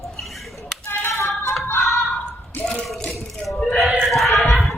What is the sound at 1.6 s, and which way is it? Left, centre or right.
Music, left.